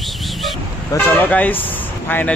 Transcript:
તો ચલો guys, finally.